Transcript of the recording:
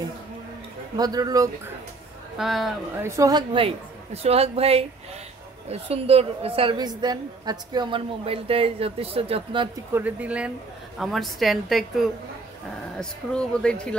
ভদ্রলোক সোহাগ ভাই সুন্দর সার্ভিস দেন। আজকে আমার মোবাইলটাই যথেষ্ট যত্নার্থী করে দিলেন। আমার স্ট্যান্ডটা একটু স্ক্রু বোধহয় ঢিলা।